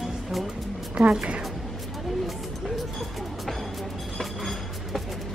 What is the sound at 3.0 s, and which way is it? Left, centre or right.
Music, centre.